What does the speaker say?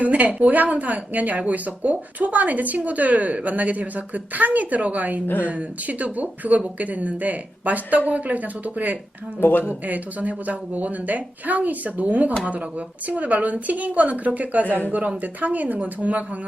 때문에 뭐 향은 당연히 알고 있었고 초반에 이제 친구들 만나게 되면서 그 탕이 들어가 있는 취두부 그걸 먹게 됐는데 맛있다고 하길래 그냥 저도 그래 한번 도전해보자 하고 먹었는데 향이 진짜 너무 강하더라고요. 친구들 말로는 튀긴 거는 그렇게까지 안 그런데 탕에 있는 건 정말 강한.